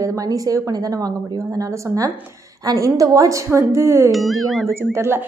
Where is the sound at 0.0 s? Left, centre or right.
Right.